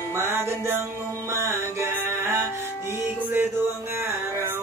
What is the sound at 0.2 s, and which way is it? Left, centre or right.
Music, right.